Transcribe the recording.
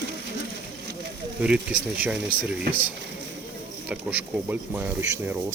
Рідкісний чайний сервіз. Також кобальт, має ручний.